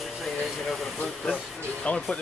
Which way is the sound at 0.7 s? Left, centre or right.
Centre.